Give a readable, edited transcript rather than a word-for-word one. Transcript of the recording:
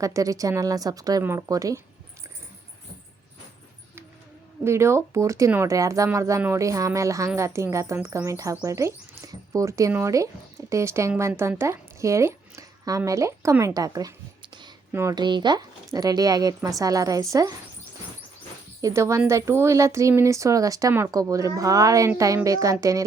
ಕತ್ತೀರಿ ಚಾನಲ್ನ subscribe ಮಾಡ್ಕೋರಿ. Video ಪೂರ್ತಿ ನೋಡಿರಿ, ಅರ್ಧಂಬರ್ಧ ನೋಡಿ ಆಮೇಲೆ ಹಂಗಾತು ಹಿಂಗಾತು ಅಂತ ಕಮೆಂಟ್ ಹಾಕಬೇಡ್ರಿ. ಪೂರ್ತಿ ನೋಡಿ ಟೇಸ್ಟ್ ಹೆಂಗೆ ಬಂತಂತ ಹೇಳಿ ಆಮೇಲೆ ಕಮೆಂಟ್ ಹಾಕ್ರಿ. ನೋಡಿರಿ, ಈಗ ರೆಡಿ ಆಗೈತೆ ಮಸಾಲ ರೈಸ್. ಇದು ಒಂದು 2 ಇಲ್ಲ 3 ಮಿನಿಟ್ಸ್ ಒಳಗೆ ಅಷ್ಟೇ ಮಾಡ್ಕೋಬೋದು ರೀ. ಭಾಳ ಏನು ಟೈಮ್ ಬೇಕಂತೇನಿಲ್ಲ.